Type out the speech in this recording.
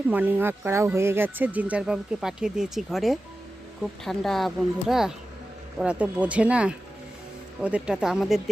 Morning walk করাও হয়ে গেছে। জিঞ্জার বাবুকে পাঠিয়ে দিয়েছি ঘরে। খুব ঠান্ডা বন্ধুরা, ওরা তো বোঝে না, ওদেরটা তো আমাদের।